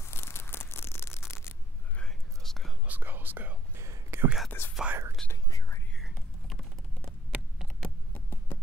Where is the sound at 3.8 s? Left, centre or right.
Right.